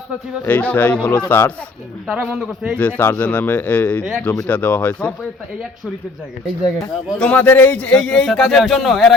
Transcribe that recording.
এই সেই হলো চার্চ, তারা বন্ধ করছে। যে চার্চের নামে এই জমিটা দেওয়া হয়েছে। এই এক শরীকের জায়গায়। এই জায়গায় তোমাদের এই কাজের জন্য এরা।